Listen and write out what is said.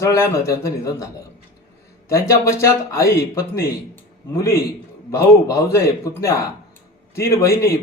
कोसळल्यानं त्यांचं निधन झालं. त्यांच्या पश्चात आई, पत्नी, मुली, भाऊ, भाऊजय, पुतण्या, तीन बहिणी.